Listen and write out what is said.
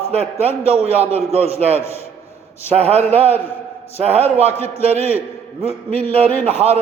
Gafletten de uyanır gözler. Seherler, seher vakitleri müminlerin.